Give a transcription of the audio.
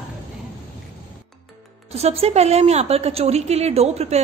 करते हैं। तो सबसे पहले हम यहाँ पर कचौरी के लिए डो प्रिपेयर।